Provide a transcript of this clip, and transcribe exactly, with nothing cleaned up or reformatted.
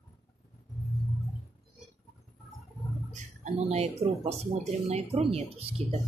А ну на икру посмотрим, на икру нету скидок.